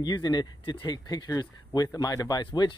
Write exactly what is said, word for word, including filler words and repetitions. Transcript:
Using it to take pictures with my device, which